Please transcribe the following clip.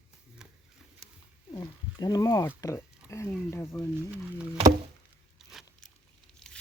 ഇതാണ് മോട്ടർ. എന്താ പൊന്നേ.